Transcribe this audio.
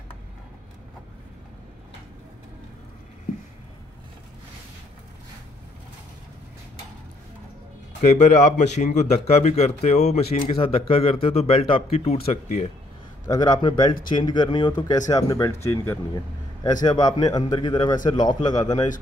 कई बार आप मशीन को धक्का भी करते हो, मशीन के साथ धक्का करते हो तो बेल्ट आपकी टूट सकती है। अगर आपने बेल्ट चेंज करनी हो तो कैसे आपने बेल्ट चेंज करनी है, ऐसे अब आपने अंदर की तरफ ऐसे लॉक लगा देना।